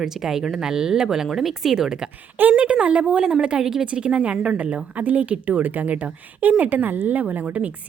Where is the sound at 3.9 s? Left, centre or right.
Right.